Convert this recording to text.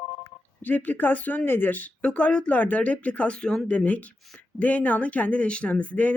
Replikasyon nedir? Ökaryotlarda replikasyon demek DNA'nın kendine eşlenmesi.